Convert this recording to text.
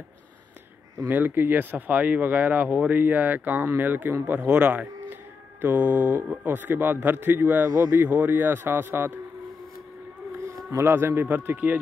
तो मिल की ये सफाई वगैरह हो रही है, काम मिल के ऊपर हो रहा है। तो उसके बाद भर्ती जो है वो भी हो रही है, साथ साथ मुलाजिम भी भर्ती किए।